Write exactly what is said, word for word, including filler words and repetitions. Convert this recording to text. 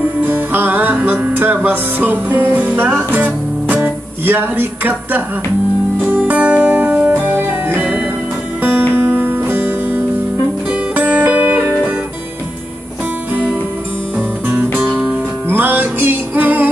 あなたはそんなやり方。 Yeah. 満員。